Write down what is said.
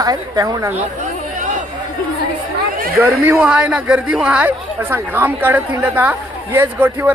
आहे त्याहून अंग. गरमी हो हाय ना गर्दी हो हाय, असा घाम काढत हिंडत हा. येच गोठीवर.